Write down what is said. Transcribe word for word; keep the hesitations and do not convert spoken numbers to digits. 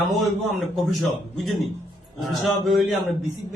হইব, আমরা coffee shop, বুঝলেন? কফি শপ হইলে আমরা বিসিক।